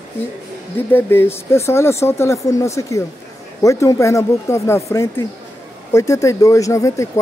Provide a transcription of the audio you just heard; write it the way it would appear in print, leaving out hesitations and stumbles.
E de bebês. Pessoal, olha só o telefone nosso aqui, ó. 81 Pernambuco, 9 na frente, 82 94.